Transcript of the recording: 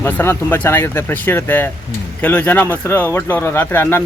ಮೊಸರನ್ನ ತುಂಬ ಚೆನ್ನಾಗಿರುತ್ತೆ, ಫ್ರೆಶ್ ಇರುತ್ತೆ. ಕೆಲವು ಜನ ಮೊಸರು ಹೋಟ್ಲವರು ರಾತ್ರಿ ಅನ್ನ.